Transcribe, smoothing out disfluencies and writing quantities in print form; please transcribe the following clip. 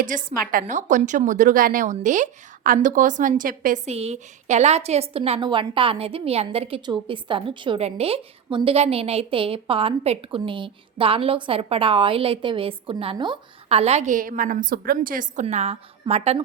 Kgs mutton కొంచెం ముదురుగానే ఉంది. అందుకోసం అని చెప్పేసి ఎలా చేస్తున్నాను వంట అనేది మీ అందరికీ చూపిస్తాను చూడండి. ముందుగా నేనైతే పాన్ పెట్టుకుని దానిలో సరిపడా ఆయిల్ అయితే వేసుకున్నాను. అలాగే మనం శుభ్రం చేసుకున్న మటన్.